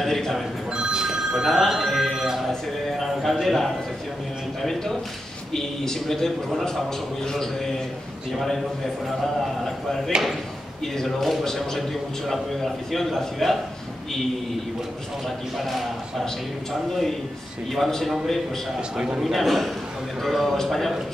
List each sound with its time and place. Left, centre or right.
0.0 s telephone bell ringing: centre
0.7 s telephone bell ringing: right
1.5 s telephone bell ringing: centre
2.1 s music: centre
3.0 s a sound: centre
5.5 s a man's voice: centre
8.3 s a man's voice: centre
10.1 s a man's voice: right
11.0 s a man's voice: centre
12.9 s a man's voice: centre
15.2 s a man's voice: centre
17.7 s a man's voice: centre
18.9 s a man's voice: right
19.2 s a man's voice: centre